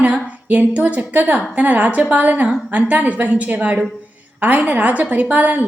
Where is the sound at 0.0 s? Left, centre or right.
Right.